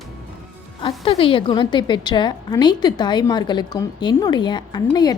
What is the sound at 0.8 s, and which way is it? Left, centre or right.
A woman's voice, left.